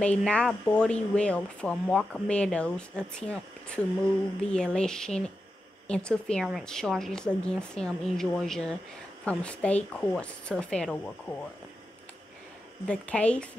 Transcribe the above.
May not bode well for Mark Meadows' attempt to move the election interference charges against him in Georgia from state courts to federal court. The case